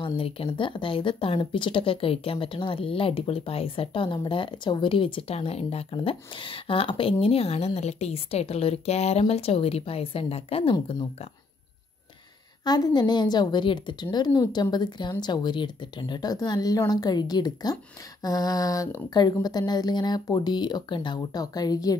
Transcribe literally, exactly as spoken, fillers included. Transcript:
വന്നിരിക്കണത്. അതായത് തണുപ്പിച്ചിട്ടൊക്കെ കഴിക്കാൻ പറ്റണ നല്ല അടിപൊളി പായസം കേട്ടോ. നമ്മുടെ ചവ്വരി വെച്ചിട്ടാണ് ഉണ്ടാക്കണത്. അപ്പോൾ എങ്ങനെയാണ് നല്ല ടേസ്റ്റായിട്ടുള്ളൊരു കാരമൽ ചവ്വരി പായസം ഉണ്ടാക്കുക നമുക്ക് നോക്കാം. ആദ്യം തന്നെ ഞാൻ ചവ്വരി എടുത്തിട്ടുണ്ട്. ഒരു നൂറ്റമ്പത് ഗ്രാം ചവ്വരി എടുത്തിട്ടുണ്ട് കേട്ടോ. ഇത് നല്ലോണം കഴുകിയെടുക്കാം. കഴുകുമ്പോൾ തന്നെ അതിലിങ്ങനെ പൊടി ഒക്കെ ഉണ്ടാവും കേട്ടോ. കഴുകി.